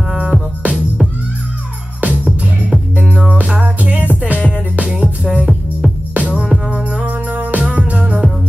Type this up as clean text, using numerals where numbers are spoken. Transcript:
And no, I can't stand it being fake. No, no, no, no, no, no, no, no.